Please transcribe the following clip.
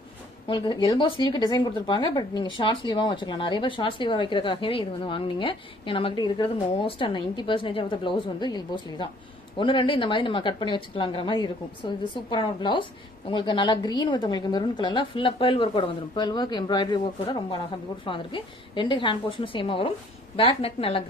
உங்களுக்கு elbow ஸ்லீவுக்கு design கொடுத்துருப்பாங்க. But நீங்கள் ஷார்ட் ஸ்லீவாகவும் வச்சுக்கலாம். நிறைய பேர் ஷார்ட் ஸ்லீவாக வைக்கிறதுக்காகவே இது வந்து வாங்குனீங்க. ஏன்னா நம்மகிட்ட இருக்கிறது மோஸ்ட்டாக 90% of the blouse வந்து எல்போ ஸ்லீவ் தான். ஒன்று ரெண்டு இந்த மாதிரி நம்ம கட் பண்ணி வச்சுக்கலாங்கிற மாதிரி இருக்கும். ஸோ இது சூப்பரான ஒரு பிளவுஸ். உங்களுக்கு நல்லா க்ரீன் வித் உங்களுக்கு மெரூன் கலர்ல ஃபுல்லாக பேர்ல் ஒர்க்கோட வந்துடும். Pearl work, embroidery ஒர்க்கோட ரொம்ப அழகாக பியூட்டிஃபுல்லாக வந்திருக்கு. ரெண்டு ஹேண்ட் போர்ஷனும் சேமாக வரும். பேக் நெக் நல்லா.